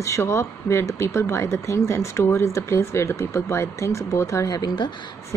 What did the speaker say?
Shop where the people buy the things and store is the place where the people buy the things. Both are having the